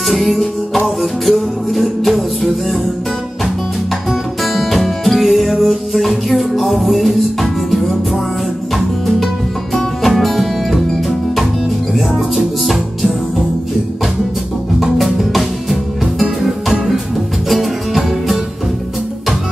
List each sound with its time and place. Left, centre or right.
0.1 s music: centre
4.1 s music: centre
14.8 s music: centre